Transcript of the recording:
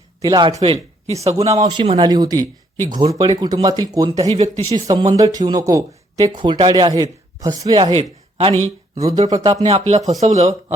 तिला आठवेल की सगुणा मावशी म्हणाली होती की घोरपडे कुटुंबातील कोणत्याही व्यक्तीशी संबंध ठेवू नको, ते खोटाडे आहेत, फसवे आहेत आणि रुद्रप्रतापने आपल्याला फसवलं.